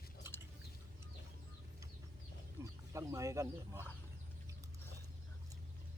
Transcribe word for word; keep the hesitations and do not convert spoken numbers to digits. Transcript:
อืมตั้งไม้กันเด้อหมอ